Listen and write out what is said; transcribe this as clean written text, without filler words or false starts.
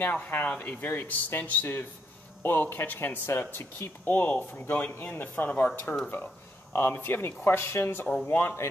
Now have a very extensive oil catch can setup to keep oil from going in the front of our turbo. If you have any questions or want an